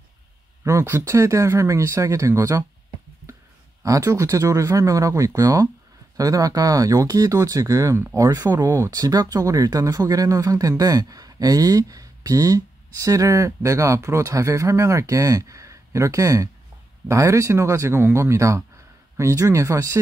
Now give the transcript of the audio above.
그러면 구체에 대한 설명이 시작이 된 거죠. 아주 구체적으로 설명을 하고 있고요. 자, 그 다음 아까 여기도 지금 also로 집약적으로 일단은 소개를 해놓은 상태인데 A, B, C를 내가 앞으로 자세히 설명할게. 이렇게 나열의 신호가 지금 온 겁니다. 이 중에서 C,